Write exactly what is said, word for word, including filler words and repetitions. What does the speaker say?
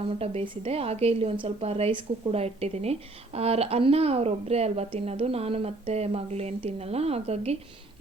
Tomato ಬೇಯಿಸಿದೆ. ಹಾಗೆ ಇಲ್ಲಿ ಒಂದು ಸ್ವಲ್ಪ ರೈಸ್ಗೂ ಕೂಡ ಇಟ್ಟಿದ್ದೀನಿ. ಅನ್ನ ಅವರೊಬ್ಬರೇ ಅಲ್ವಾ ತಿನ್ನೋದು, ನಾನು ಮತ್ತು ಮಗಳು ಏನು ತಿನ್ನಲ್ಲ, ಹಾಗಾಗಿ.